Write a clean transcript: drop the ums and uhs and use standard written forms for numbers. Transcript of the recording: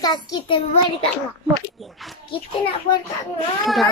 Kita buat dekat Ngah. Kita nak buat dekat Ngah.